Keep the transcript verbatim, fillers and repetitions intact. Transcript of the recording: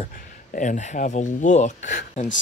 and have a look and